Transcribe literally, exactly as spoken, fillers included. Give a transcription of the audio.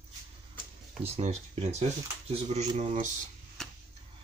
Диснеевская принцесса тут изображена у нас.